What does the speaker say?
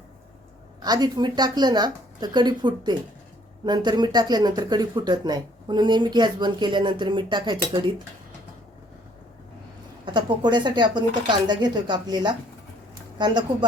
आधीच मीठ टाकलं ना तर कढी फुटते, नंतर मीठ टाकल्यानंतर कढी फुटत नाही, म्हणून नेहमी गॅस बंद केल्यानंतर मीठ टाकायचं कढीत. आता पकोड्यासाठी आपण इथं कांदा घेतोय कापलेला. कांदा खूप.